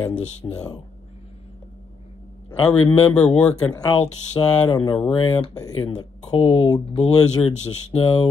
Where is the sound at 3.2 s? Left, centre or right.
Centre.